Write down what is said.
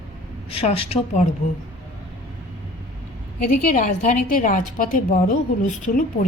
ষষ্ঠ পর্ব। এদিকে রাজধানীতে রাজপথে বড় হুলস্থুল।